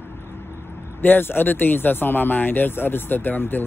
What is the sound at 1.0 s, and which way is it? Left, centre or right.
Speech, left.